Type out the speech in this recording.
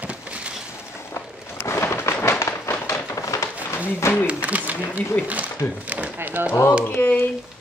Reviewing. He's reviewing. はい、どうぞ。 OK。